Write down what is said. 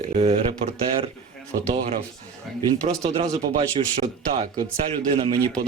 Репортер, фотограф. Він просто одразу побачив, що так, ця людина мені подобається.